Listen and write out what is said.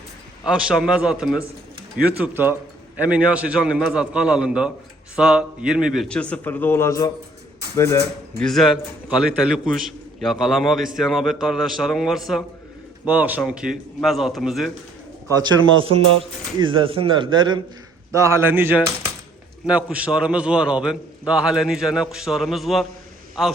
Akşam mezatımız YouTube'da Emin Yahşi Canlı Mezat kanalında saat 21.00'da olacak. Böyle güzel kaliteli kuş yakalamak isteyen abi kardeşlerim varsa bu akşamki mezatımızı kaçırmasınlar, izlesinler derim. Daha hele nice ne kuşlarımız var abim. Daha hele nice ne kuşlarımız var.